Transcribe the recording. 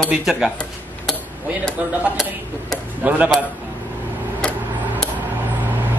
Dicat kah? Pokoknya baru dapat kayak gitu. Baru dapat.